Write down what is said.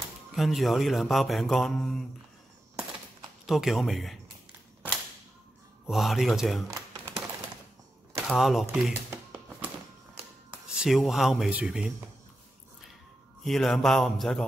跟住有呢兩包餅乾，都幾好味嘅。哇！呢個正，卡樂 B 燒烤味薯片，呢兩包我唔使講。